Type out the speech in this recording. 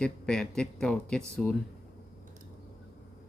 78 79 70